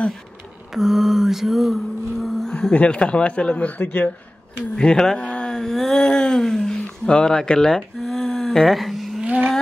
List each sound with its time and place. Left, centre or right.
0.7 s music: centre
2.7 s speech: left
4.6 s speech: centre